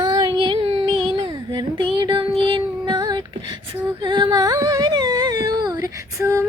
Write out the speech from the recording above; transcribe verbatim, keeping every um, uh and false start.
எண்ணி நகர்ந்திடும் என் நாட்கள் சுகமான ஒரு சும.